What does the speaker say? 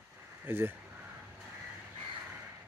এই যে।